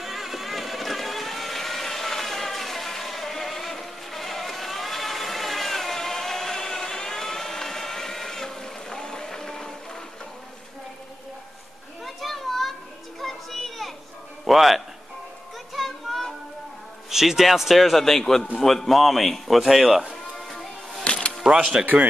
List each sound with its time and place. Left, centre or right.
0.0 s vehicle: centre
12.0 s children playing: centre
14.4 s speech: centre
15.7 s music: centre
17.1 s a man's voice: centre
20.3 s music: centre
21.0 s music: left
21.7 s a man's voice: centre